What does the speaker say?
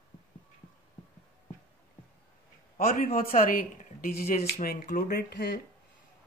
और भी बहुत सारी डिजीजेज इसमें इंक्लूडेड हैं।